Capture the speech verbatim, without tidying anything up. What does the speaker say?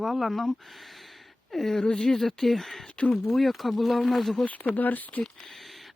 Нам розрізати трубу, яка була у нас в господарстві.